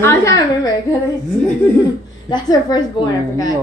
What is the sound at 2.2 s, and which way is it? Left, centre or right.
A woman's voice, centre.